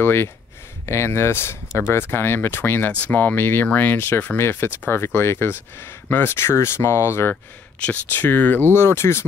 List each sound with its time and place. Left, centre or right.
0.0 s speech: left
2.9 s speech: left
6.3 s speech: left
7.8 s speech: left
8.7 s speech: left